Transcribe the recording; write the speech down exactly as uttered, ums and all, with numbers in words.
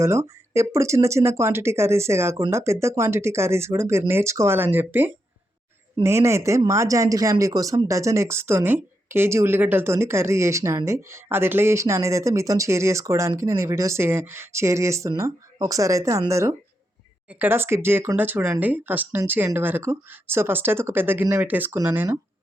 ఎప్పుడు చిన్న చిన్న క్వాంటిటీ కర్రీసే కాకుండా పెద్ద క్వాంటిటీ కర్రీస్ కూడా మీరు నేర్చుకోవాలని చెప్పి నేనైతే మా జాయింట్ ఫ్యామిలీ కోసం డజన్ ఎగ్స్తోని కేజీ ఉల్లిగడ్డలతోని కర్రీ చేసిన అండి. అది ఎట్లా చేసిన అనేది అయితే మీతో షేర్ చేసుకోవడానికి నేను ఈ వీడియో షేర్ చేస్తున్నా. ఒకసారి అయితే అందరూ ఎక్కడా స్కిప్ చేయకుండా చూడండి ఫస్ట్ నుంచి ఎండ్ వరకు. సో ఫస్ట్ అయితే ఒక పెద్ద గిన్నె పెట్టేసుకున్నా నేను.